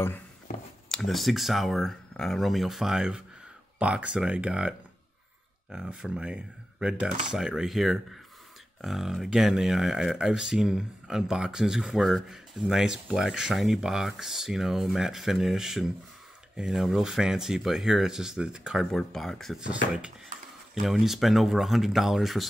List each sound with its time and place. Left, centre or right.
0.8 s speech: centre